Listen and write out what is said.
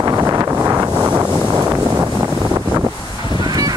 (no speech)